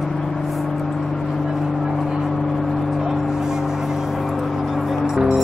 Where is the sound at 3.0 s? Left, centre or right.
Centre.